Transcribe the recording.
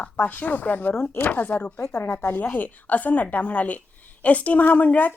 500 रुपयांवरून 1000 रुपये करण्यात आली आहे, असं नड्डा म्हणाले. एसटी महामंडळात.